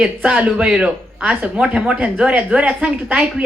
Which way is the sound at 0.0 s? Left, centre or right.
Centre.